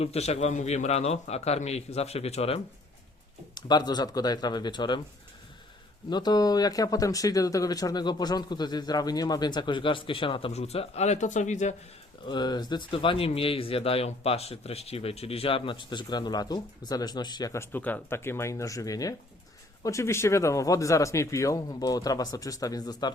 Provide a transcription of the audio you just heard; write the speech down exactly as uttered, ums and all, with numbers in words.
Lub też, jak Wam mówiłem, rano, a karmię ich zawsze wieczorem. Bardzo rzadko daję trawę wieczorem. No to jak ja potem przyjdę do tego wieczornego porządku, to tej trawy nie ma, więc jakoś garstkę siana tam rzucę. Ale to, co widzę, zdecydowanie mniej zjadają paszy treściwej, czyli ziarna czy też granulatu, w zależności jaka sztuka takie ma inne żywienie. Oczywiście wiadomo, wody zaraz mniej piją, bo trawa soczysta, więc dostarcza.